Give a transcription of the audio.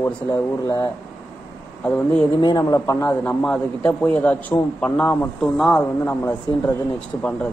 ஒரு சில ஊரில். அது வந்து எதுவுமே நம்மளை பண்ணாது. நம்ம அதுக்கிட்ட போய் ஏதாச்சும் பண்ணால் மட்டும்தான் அது வந்து நம்மளை சீன்றது, நெக்ஸ்ட்டு பண்ணுறது.